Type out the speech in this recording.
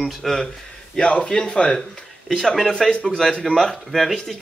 Und ja, auf jeden Fall. Ich habe mir eine Facebook-Seite gemacht. Wer richtig